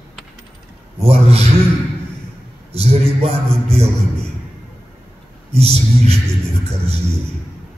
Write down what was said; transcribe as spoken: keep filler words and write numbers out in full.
Во ржи с грибами белыми и с вишнями в корзине.